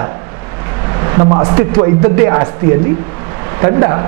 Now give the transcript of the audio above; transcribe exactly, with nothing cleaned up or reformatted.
ನಮ್ಮ ಅಸ್ತಿತ್ವ ಇದ್ದದ್ದೇ ಆಸ್ತಿಯಲ್ಲಿ ತಂಡ.